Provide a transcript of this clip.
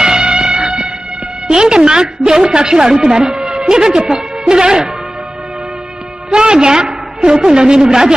ఏంటమ్మా? దేవుడు సాక్షిగా అడుగుతున్నాను, నిజం చెప్పు, నువ్వెవరు? రాజా. రూపంలో నేను రాజా.